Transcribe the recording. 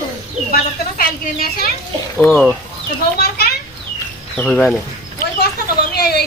বাজার থেকে চাল কিনে নিয়ে আসে। ও। তো বৌমার কা হইবা নে। ওই বস্তা নেবো আমি।